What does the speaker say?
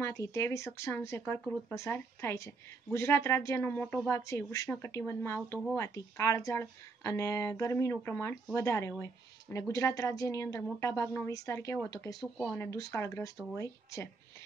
માંથી 23 અક્ષાંશે કર્કવૃત પસાર થાય છે. ગુજરાત રાજ્યનો મોટો ભાગ છે એ ઉષ્ણકટિબંધમાં આવતો હોવાથી કાળઝાળ અને ગરમીનું પ્રમાણ વધારે હોય અને ગુજરાત રાજ્યની અંદર મોટા ભાગનો વિસ્તાર કેવો? તો કે સૂકો અને દુષ્કાળગ્રસ્ત હોય છે.